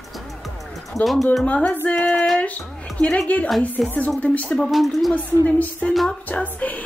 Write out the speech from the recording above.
Dondurma hazır. Yere gel. Ay sessiz ol demişti babam, duymasın demişti. Ne yapacağız?